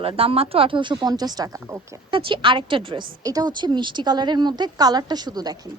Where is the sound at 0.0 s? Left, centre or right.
Right.